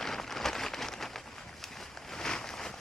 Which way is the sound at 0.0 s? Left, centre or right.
Centre.